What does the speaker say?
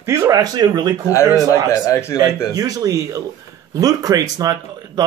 These are actually a really cool pair of socks. I really like that. I actually like this. Usually, Loot Crate's not.